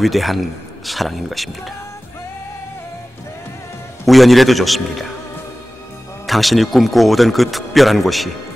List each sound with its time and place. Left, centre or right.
0.0 s a man's voice: centre
4.0 s a man's voice: centre
6.2 s a man's voice: centre